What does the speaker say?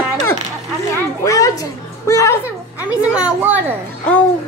I'm using my water. Oh.